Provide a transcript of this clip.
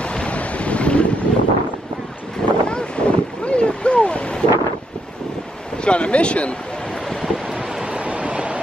Where are you going? She's on a mission.